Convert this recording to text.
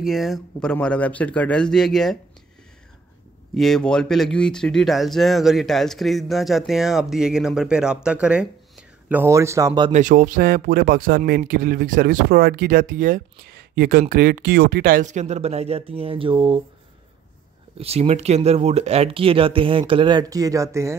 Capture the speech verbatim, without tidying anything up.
गए हैं। ऊपर हमारा वेबसाइट का एड्रेस दिया गया है। ये वॉल पे लगी हुई three D tiles हैं। अगर ये टाइल्स ख़रीदना चाहते हैं आप दिए गए नंबर पे राब्ता करें। लाहौर, इस्लामाबाद में शॉप्स हैं। पूरे पाकिस्तान में इनकी delivery service provide की जाती है। ये कंक्रीट की ओटी टाइल्स के अंदर बनाई जाती हैं, जो सीमेंट के अंदर वुड ऐड किए जाते हैं, कलर ऐड किए जाते हैं।